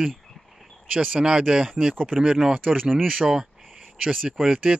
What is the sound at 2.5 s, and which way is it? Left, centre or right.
Speech, right.